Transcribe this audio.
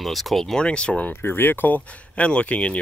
Those cold mornings to warm up your vehicle and looking in.